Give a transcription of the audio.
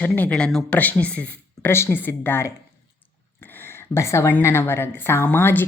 ಆಚರಣೆಗಳನ್ನು ಪ್ರಶ್ನಿಸಿದ್ದಾರೆ. ಬಸವಣ್ಣನವರ ಸಾಮಾಜಿಕ.